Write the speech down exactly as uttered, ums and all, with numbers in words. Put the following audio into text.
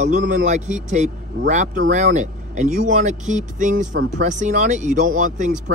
Aluminum-like heat tape wrapped around it. And you want to keep things from pressing on it. You don't want things pressing.